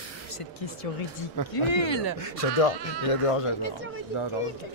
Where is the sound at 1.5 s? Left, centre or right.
Left.